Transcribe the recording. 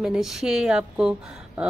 मैंने 6 आपको।